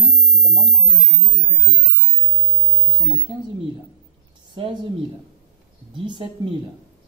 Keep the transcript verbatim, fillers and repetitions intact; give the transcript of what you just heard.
Sûrement que vous entendez quelque chose. Nous sommes à quinze mille, seize mille, dix-sept mille.